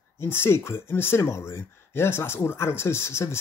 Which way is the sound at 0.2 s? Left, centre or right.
Left.